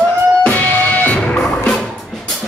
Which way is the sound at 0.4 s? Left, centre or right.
Left.